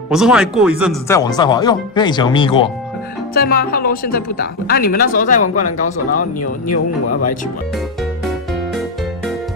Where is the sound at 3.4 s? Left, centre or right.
Left.